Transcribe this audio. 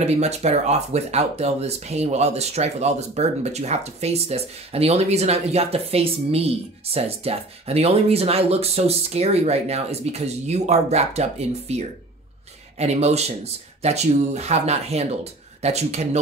To be much better off without all this pain, with all this strife, with all this burden, but you have to face this. And the only reason you have to face me, says Death. And the only reason I look so scary right now is because you are wrapped up in fear and emotions that you have not handled, that you can no